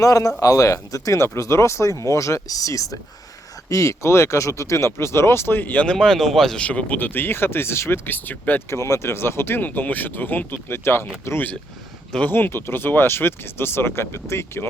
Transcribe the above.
Але дитина плюс дорослий може сісти. І коли я кажу "дитина плюс дорослий", я не маю на увазі, що ви будете їхати зі швидкістю 5 км за годину, тому що двигун тут не тягне. Друзі, двигун тут розвиває швидкість до 45 км.